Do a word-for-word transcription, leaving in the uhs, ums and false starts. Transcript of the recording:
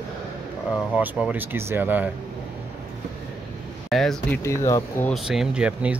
Horse power इसकी ज़्यादा है। As it is आपको सेम जैपनीज़।